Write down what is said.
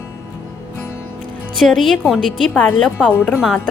ചെറിയ quantity പാടലോ powder മാത്രം.